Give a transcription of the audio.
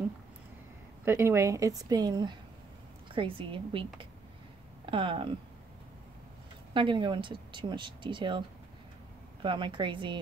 But anyway, it's been crazy week. Not gonna go into too much detail about my crazy.